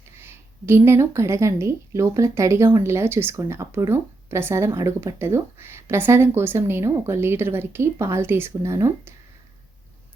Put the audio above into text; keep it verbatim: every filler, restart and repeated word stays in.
గిన్నెను కడగండి, లోపల తడిగా ఉండేలాగా చూసుకోండి, అప్పుడు ప్రసాదం అడుగు పట్టదు. ప్రసాదం కోసం నేను ఒక లీటర్ వరకు పాలు తీసుకున్నాను.